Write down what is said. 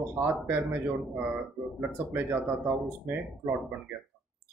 हाथ पैर में जो ब्लड सप्लाई जाता था उसमें क्लॉट बन गया था।